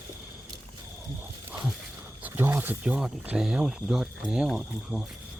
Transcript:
สุดยอดสุดยอดอีกแล้วสุดยอดอีกแล้วท่านผู้ชม